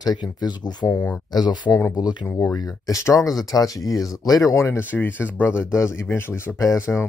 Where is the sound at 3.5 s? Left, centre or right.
Left.